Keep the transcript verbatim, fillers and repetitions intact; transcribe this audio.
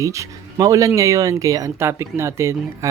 H. Maulan ngayon kaya ang topic natin.